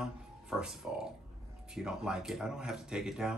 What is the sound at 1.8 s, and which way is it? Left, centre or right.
Speech, centre.